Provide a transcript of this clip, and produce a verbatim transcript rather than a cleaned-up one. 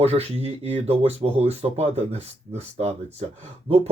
Може ж, її і до восьмого листопада не, с- не станеться. Ну,